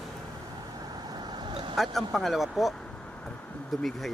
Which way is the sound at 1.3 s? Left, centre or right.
Right.